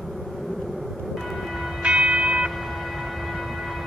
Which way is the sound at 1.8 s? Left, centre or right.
Right.